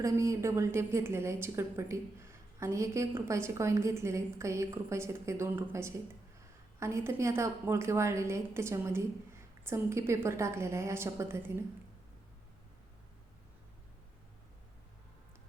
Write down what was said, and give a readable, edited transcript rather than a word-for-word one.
इकडं मी double tape घेतलेला आहे, चिकटपट्टी, आणि एक एक रुपयाचे कॉईन घेतलेले आहेत, काही 1 रुपयाचे आहेत, काही 2 रुपयाचे आहेत. आणि इथं मी आता बोळके वाळलेले आहेत, त्याच्यामध्ये चमकी पेपर टाकलेला आहे अशा पद्धतीनं.